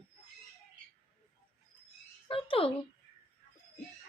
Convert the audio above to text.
Ito.